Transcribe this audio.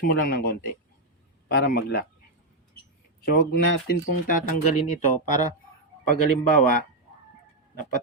Mo lang ng konti para mag-lock. So, huwag natin pong tatanggalin ito para pag halimbawa.